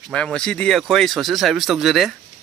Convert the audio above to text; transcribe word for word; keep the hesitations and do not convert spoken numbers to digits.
ꯃꯌꯥꯝ ꯉꯁꯤꯗꯤ ꯑꯩꯈꯣꯏ ꯁꯣꯁꯦꯜ ꯁꯥꯔꯚꯤꯁ ꯇꯧꯖꯔꯦ।